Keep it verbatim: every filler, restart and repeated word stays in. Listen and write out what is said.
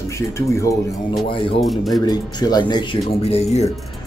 Some shit too. He holding. I don't know why he holding it. Maybe they feel like next year gonna be their year.